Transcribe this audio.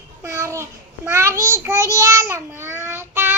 મારી ઘડિયાળ માતા.